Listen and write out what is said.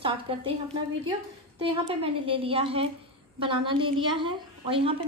Start करते हैं अपना वीडियो। तो यहाँ पे मैंने ले लिया है बनाना ले लिया है और यहाँ पे।